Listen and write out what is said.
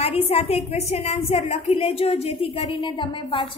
મારી સાથે question answer લખી લેજો, જેથી કરીને તમે પાછા.